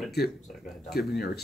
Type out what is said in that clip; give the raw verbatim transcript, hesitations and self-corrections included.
Sorry, go ahead, Don. Given your